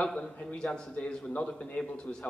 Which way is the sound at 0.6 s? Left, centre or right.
Centre.